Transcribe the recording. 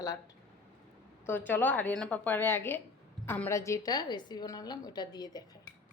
Salad. তো চলো আরিয়ানা পাপারে আগে আমরা যেটা রেসিপি বানালাম ওটা দিয়ে দেখাই।